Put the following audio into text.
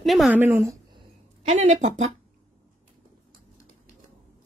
Ne maame no ɛne ne papa.